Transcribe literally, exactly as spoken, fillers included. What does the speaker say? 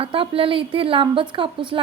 आता आपल्याला इथे लांबच कापूस.